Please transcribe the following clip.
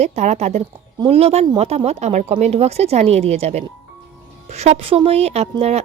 তারা তাদের মূল্যবান মতামত আমার কমেন্ট বক্সে জানিয়ে দিয়ে যাবেন। সবসময়ই আপনারা